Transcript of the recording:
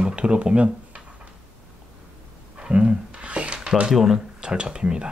한번 들어보면 라디오는 잘 잡힙니다.